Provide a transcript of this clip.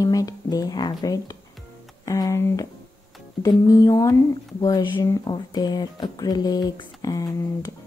Name it, they have it. And the neon version of their acrylics and